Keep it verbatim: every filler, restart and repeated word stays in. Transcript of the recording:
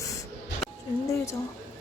좀 힘들죠.